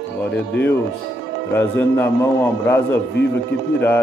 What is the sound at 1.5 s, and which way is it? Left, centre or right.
A man's voice, centre.